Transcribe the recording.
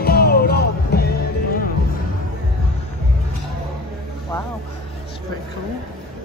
Wow, it's pretty cool.